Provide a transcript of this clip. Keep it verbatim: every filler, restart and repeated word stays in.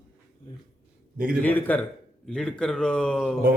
Lidkar Lidkar.